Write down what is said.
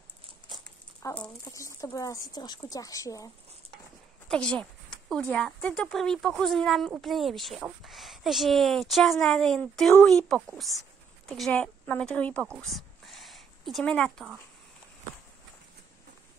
Takže to bude asi trošku ťažšie. Takže, ľudia, tento prvý pokus nám úplne nevyšiel. Takže je čas na ten druhý pokus. Takže máme druhý pokus. Ideme na to.